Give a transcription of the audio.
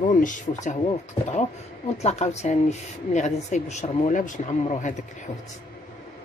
ونشفوه حتى هو ونقطعوه، ونتلاقاو ثاني ملي غادي نصايبوا الشرموله باش نعمروا هذاك الحوت.